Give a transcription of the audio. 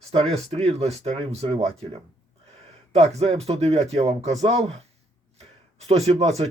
Старе стрільно старим взрывателем. Так, за М109 я вам казав. 117.